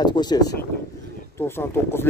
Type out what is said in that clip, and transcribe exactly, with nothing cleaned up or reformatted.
Aytib qo'ysangiz. To'qson to'qqiz.